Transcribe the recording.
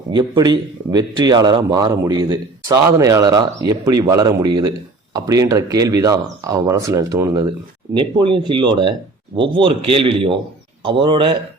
எப்படி வெற்றியாளராக மாற முடியுது, சாதனையாளராக எப்படி வளர முடியுது அப்படின்ற கேள்விதான் அவன் மனசுல தோணுனது. நெப்போலியன் ஹில்லோட ஒவ்வொரு கேள்விலையும் அவரோட